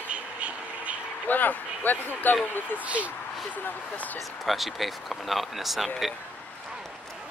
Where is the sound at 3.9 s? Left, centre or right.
Left.